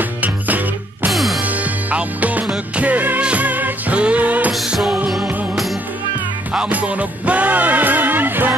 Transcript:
I'm gonna catch her soul. I'm gonna burn.